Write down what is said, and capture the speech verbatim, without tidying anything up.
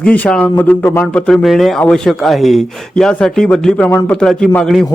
शाळांमधून प्रमाणपत्र मिळणे आवश्यक आहे. यासाठी बदली प्रमाणपत्राची मागणी.